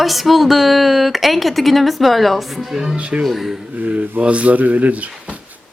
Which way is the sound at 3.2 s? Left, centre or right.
Centre.